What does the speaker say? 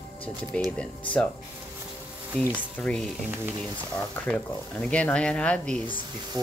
to bathe in. So these three ingredients are critical. And again, I had had these before.